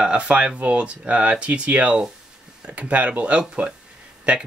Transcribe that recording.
A 5-volt TTL compatible output that can